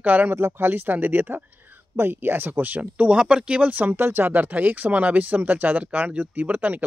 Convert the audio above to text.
कारण मतलब खाली स्थान दे दिया था भाई, ऐसा क्वेश्चन। तो वहां पर केवल समतल चादर था, एक समान आवेश समतल चादर कारण जो तीव्रता निकल।